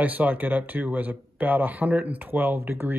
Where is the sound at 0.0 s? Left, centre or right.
Right.